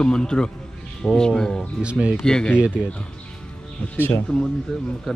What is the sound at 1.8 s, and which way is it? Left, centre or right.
Speech, right.